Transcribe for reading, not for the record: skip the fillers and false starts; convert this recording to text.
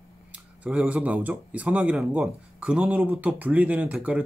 그래서 여기서도 나오죠. 이 선악이라는 건 근원으로부터 분리되는 대가를.